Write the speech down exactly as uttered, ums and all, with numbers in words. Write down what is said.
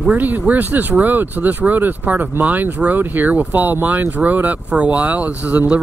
Where do you, where's this road? So this road is part of Mines Road here. We'll follow Mines Road up for a while. This is in Liverpool.